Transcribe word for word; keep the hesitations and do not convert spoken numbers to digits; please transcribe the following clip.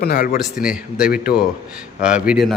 ಅಳವಡಿಸ್ತೀನಿ. ದಯವಿಟ್ಟು ವಿಡಿಯೋನ.